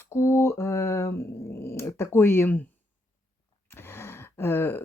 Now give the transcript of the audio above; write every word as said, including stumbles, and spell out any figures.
Е, такої. Е,